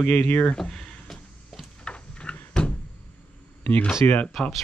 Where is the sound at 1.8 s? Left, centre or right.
Centre.